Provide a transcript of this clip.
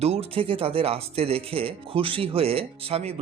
দূর থেকে তাদের আসতে দেখে খুশি হয়ে স্বামী।